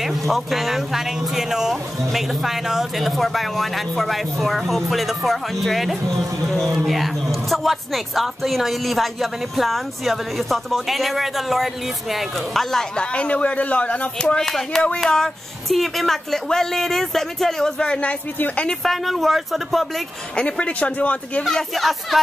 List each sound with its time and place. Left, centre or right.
0.3 s speech: centre
12.9 s speech: centre
18.8 s speech: centre
20.3 s speech: centre
21.5 s speech: centre